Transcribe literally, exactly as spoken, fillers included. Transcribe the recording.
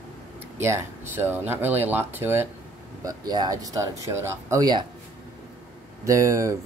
Yeah, so not really a lot to it, but yeah, I just thought I'd show it off. Oh yeah, the